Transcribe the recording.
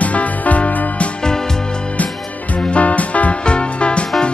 (no speech)